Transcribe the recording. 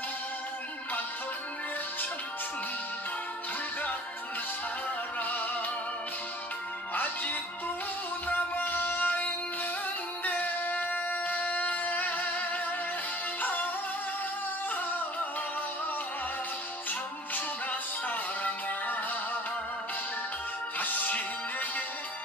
많던 내 청춘 불같은 사랑 아직도 남아있는데 아, 청춘아 사랑아 다시 내게.